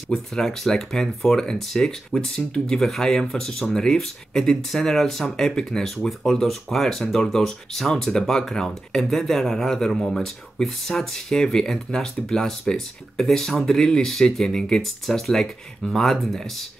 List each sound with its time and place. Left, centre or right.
0.1 s speech: centre